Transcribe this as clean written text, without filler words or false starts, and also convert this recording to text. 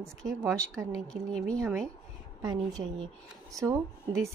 के वॉश करने के लिए भी हमें पानी चाहिए। So this.